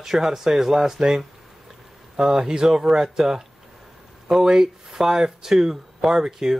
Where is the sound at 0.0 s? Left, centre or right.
Centre.